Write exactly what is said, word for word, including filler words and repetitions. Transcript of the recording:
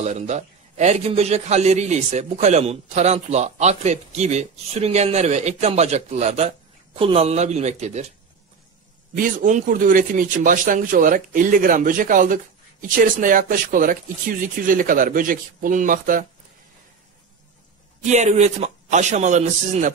Ergin böcek halleriyle ise bu kalemun, tarantula, akrep gibi sürüngenler ve eklem bacaklılarda kullanılabilmektedir. Biz un kurdu üretimi için başlangıç olarak elli gram böcek aldık. İçerisinde yaklaşık olarak iki yüz iki yüz elli kadar böcek bulunmakta. Diğer üretim aşamalarını sizinle